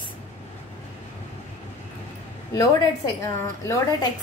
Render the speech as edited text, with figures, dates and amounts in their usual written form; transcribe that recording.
Load at X.